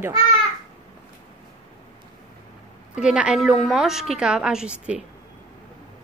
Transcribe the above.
Li ena enn long mans ki kapav aziste.